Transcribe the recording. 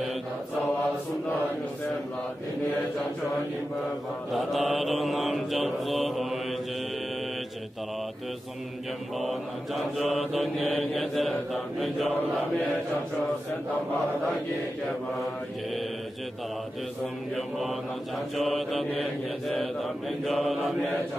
རྩ་བ་གསུམ་དང་ཉུང་སེམས་ལ། དེ་ནས་བྱང་ཆུབ་སྙིང་པོའི་བར། བདག་དང་འགྲོ་རྣམས་སྐྱབས་སུ་མཆི། ཇི་ལྟར་དུས་གསུམ་མགོན་པོ་རྣམས། བྱང་ཆུབ་ཏུ་ནི་ཉེར་མཛད་དང་། མི་འབྱུང་བླ་མེད་བྱང་ཆུབ་སེམས། དམ་པ་བདག་གིས་བསྐྱེད་པར་བགྱི། ཇི་ལྟར་དུས་གསུམ་མགོན་པོ་རྣམས། བྱང་ཆུབ་ཏུ་ནི་ཉེར་མཛད་དང་། མི་འབྱུང་བླ་མེད་བྱང་